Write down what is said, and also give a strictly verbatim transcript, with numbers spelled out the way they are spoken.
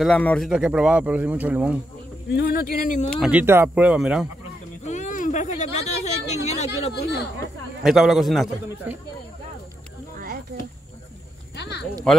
Es la mejorcita que he probado, pero sin mucho limón. No, no tiene limón. Aquí está la prueba, mira. Mmm, pero es que este plato no sé de quién era, aquí lo puse. Esta la cocinaste. Sí. Hola.